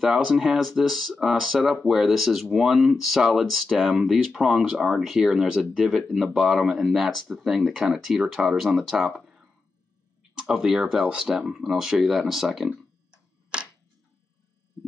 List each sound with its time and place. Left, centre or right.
0.0 s speech: centre
13.1 s camera: centre